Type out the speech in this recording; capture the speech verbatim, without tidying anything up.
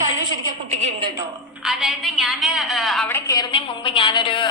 കഴിവ് ശരിക്കും ആ കുട്ടിക്ക് ഉണ്ട് കേട്ടോ. അതായത് ഞാൻ അവിടെ കയറുന്നതിന് മുമ്പ് ഞാനൊരു.